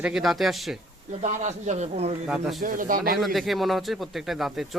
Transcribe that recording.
এটা কি দাঁতে আসছে? দাঁত আসে যাবে 15 দাঁত আসছে, মানে এগুলো দেখে মনে হচ্ছে প্রত্যেকটা দাঁতে।